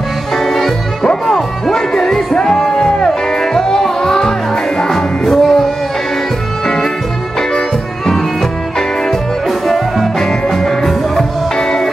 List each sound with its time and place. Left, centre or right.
0.4 s music: centre
9.5 s music: centre
10.1 s music: centre